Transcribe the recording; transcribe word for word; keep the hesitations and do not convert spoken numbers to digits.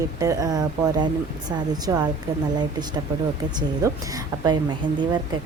ഇട്ട് പോരാനും സാധിച്ചു. ആൾക്ക് നല്ലതായിട്ട് ഇഷ്ടപ്പെടുകയൊക്കെ ചെയ്തു. അപ്പോൾ ഈ മെഹന്തി വർക്കൊക്കെ.